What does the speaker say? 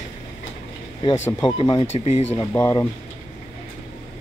We got some Pokemon ETBs in the bottom.